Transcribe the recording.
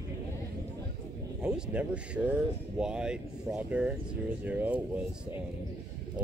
I was never sure why Frogger 00 was.